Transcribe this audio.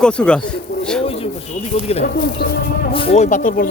কচু গাছ। ওই যে ওদিকে ওদিকে দেখেন, ওই পাথর।